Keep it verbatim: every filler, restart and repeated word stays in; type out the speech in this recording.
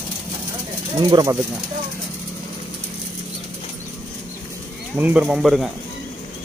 முன்புறம் பார்த்துக்குங்க, முன்புறம் பம்பருங்க.